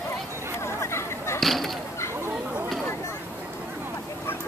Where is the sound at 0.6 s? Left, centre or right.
Left.